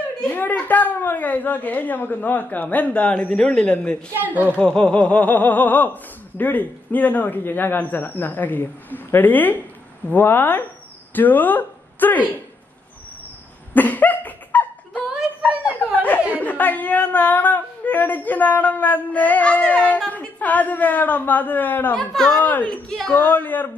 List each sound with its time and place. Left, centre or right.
0.3 s snicker: left
4.2 s a woman's voice: right
4.5 s snicker: centre
11.1 s a woman's voice: left
13.7 s cough: left
15.9 s speech: left
20.1 s snicker: centre
21.9 s a man's voice: centre
22.4 s snicker: left
22.8 s a man's voice: centre
23.1 s snicker: left